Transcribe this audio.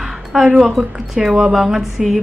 Aduh, aku kecewa banget sih.